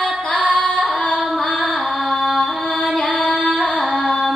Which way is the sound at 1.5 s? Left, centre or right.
Centre.